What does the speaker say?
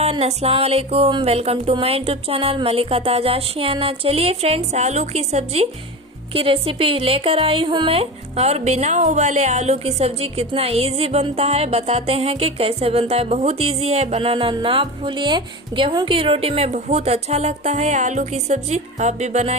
अस्सलाम वालेकुम, welcome to my YouTube channel Malika Taj Ashiyana. चलिए फ्रेंड्स, आलू की सब्जी की रेसिपी लेकर आई हूँ मैं। और बिना उबाले आलू की सब्जी कितना इजी बनता है बताते हैं कि कैसे बनता है। बहुत इजी है, बनाना ना भूलिए। गेहूं की रोटी में बहुत अच्छा लगता है आलू की सब्जी, आप भी बनाइए।